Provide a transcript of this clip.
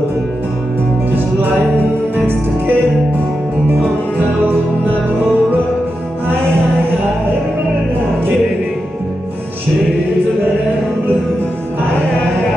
Just lying next to Katie on that old Navajo rug. Aye, aye, aye, everybody now, Katie, shades of red and blue. Aye, aye,